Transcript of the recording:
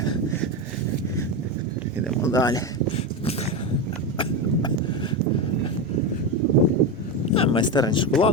Йдемо далі. Майстерень шоколаду.